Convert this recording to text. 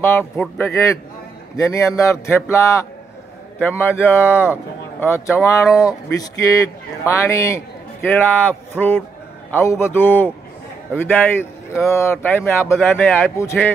પણ food package જેની અંદર થેપલા તેમજ ચવાણો, બિસ્કીટ, પાણી, કેળા, ફ્રૂટ આવું બધું વિદાય ટાઈમે આ બધાને આપ્યું છે.